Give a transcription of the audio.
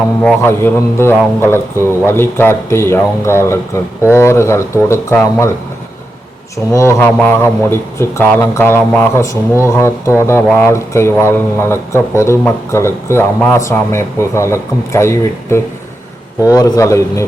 இருந்து அவங்களுக்கு வழிகாட்டி அவங்களுக்கு போர்கள் தொடுக்காமல் சுமூகமாக முடித்து காலங்காலமாக சுமூகத்தோட வாழ்க்கை வாழ்நடக்க பொதுமக்களுக்கு ஹமாஸ் அமைப்புகளுக்கும் கைவிட்டு போர்களை.